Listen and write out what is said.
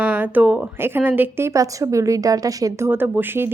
তো এখানে দেখতেই পাচ্ছ বিউলির ডালটা সেদ্ধ হতে বসিয়ে।